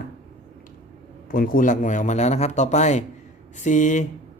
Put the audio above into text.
ผลคูณหลักหน่วยออกมาแล้วนะครับ ต่อไป 4